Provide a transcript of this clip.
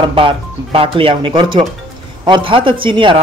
बारम्बार बाक्लै आउने गर्थ्यो। अर्थात् चिनिया।